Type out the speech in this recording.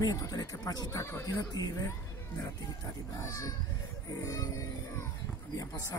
Delle capacità coordinative nell'attività di base. Abbiamo passato.